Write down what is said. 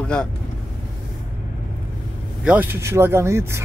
Gaščići laganica.